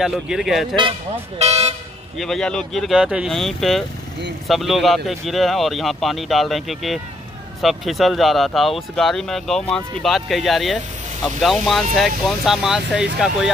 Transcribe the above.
लोग गिर गए थे, ये भैया लोग गिर गए थे, यहीं पे सब लोग आके गिरे हैं और यहाँ पानी डाल रहे हैं क्योंकि सब फिसल जा रहा था। उस गाड़ी में गौ मांस की बात कही जा रही है। अब गौ मांस है, कौन सा मांस है इसका कोई।